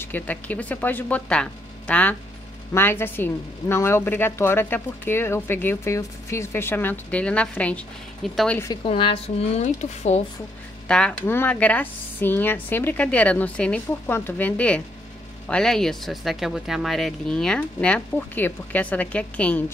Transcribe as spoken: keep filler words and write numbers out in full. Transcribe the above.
Etiqueta aqui, você pode botar, tá? Mas, assim, não é obrigatório, até porque eu peguei, eu fiz o fechamento dele na frente. Então, ele fica um laço muito fofo, tá? Uma gracinha, sem brincadeira, não sei nem por quanto vender. Olha isso, esse daqui eu botei amarelinha, né? Por quê? Porque essa daqui é candy.